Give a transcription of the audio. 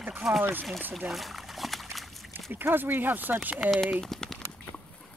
The collars incident. Because we have such a